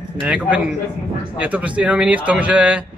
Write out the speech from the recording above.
Ne, jakoby, je to prostě jenom jiný v tom, že